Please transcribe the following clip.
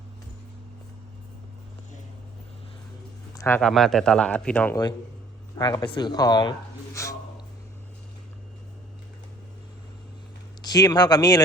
หากะมาแต่ตลาดพี่น้องเอ้ย หากะไปซื้อของ ครีมเฮาก็มีเลย